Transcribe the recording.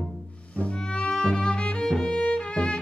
(no speech)